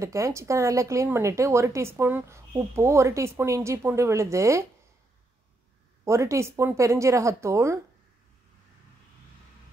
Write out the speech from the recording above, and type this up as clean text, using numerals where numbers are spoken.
இருக்கேன். சிக்கனை நல்லா க்ளீன் பண்ணிவிட்டு 1 டீஸ்பூன் உப்பு, 1 டீஸ்பூன் இஞ்சி பூண்டு விழுது, 1 டீஸ்பூன் பெருஞ்சீரகத்தூள்.